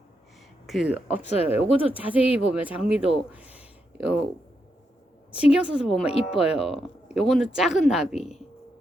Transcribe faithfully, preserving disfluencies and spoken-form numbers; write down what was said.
그 없어요. 요것도 자세히 보면 장미도 요 신경 써서 보면 이뻐요. 요거는 작은 나비.